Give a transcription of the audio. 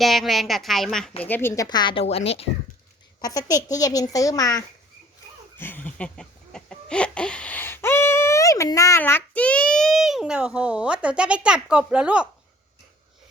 แดงแรงกับใครมา เดี๋ยวยายพินจะพาดูอันนี้ พลาสติกที่ยายพินซื้อมา เอ้ยมันน่ารักจริง โอ้โหเดี๋ยวจะไปจับกบเหรอลูก